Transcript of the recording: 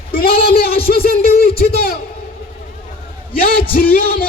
तुम्हाला मी आश्वासन देऊ इच्छितो, या जिल्ह्यामध्ये.